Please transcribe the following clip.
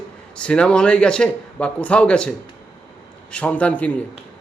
Cinema হলেই গেছে বা কোথাও গেছে সন্তানকে নিয়ে।